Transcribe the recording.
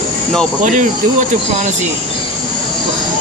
No, but What do you want to pronounce it?